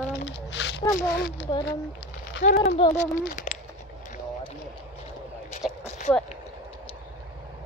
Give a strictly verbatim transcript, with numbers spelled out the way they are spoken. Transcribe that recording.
Stick my foot.